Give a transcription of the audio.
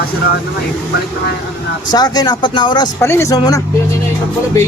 Sira na nga eh. Balik na nga yung ano natin. Sa akin, 4 na oras. Palinis mo muna.